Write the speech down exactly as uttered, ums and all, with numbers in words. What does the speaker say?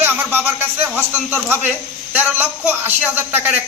আমার বাবার কাছে হস্তান্তরভাবে তেরো লক্ষ আশি হাজার টাকার।